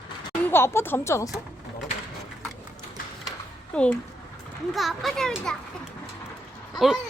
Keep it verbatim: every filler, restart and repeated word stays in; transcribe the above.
이거 아빠 닮지 않았어? 어. 이거 아빠 닮았다. 어.